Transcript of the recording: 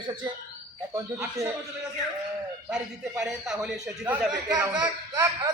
এসেছে। এখন যদি সে বাড়ি দিতে পারে তাহলে সে জিতে যাবে এই রাউন্ডে।